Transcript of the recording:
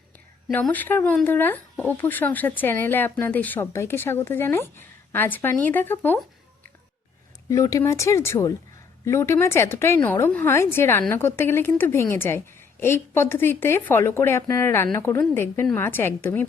নমস্কার বন্ধুরা, অপুর সংসার চ্যানেলে আপনাদের সবাইকে স্বাগত জানাই। আজ বানিয়ে দেখাবো লোটে মাছের ঝোল। লোটে মাছ এতটাই নরম হয় যে রান্না করতে গেলে কিন্তু ভেঙে যায়। এই পদ্ধতিতে ফলো করে আপনারা রান্না করুন, দেখবেন মাছ একদমই।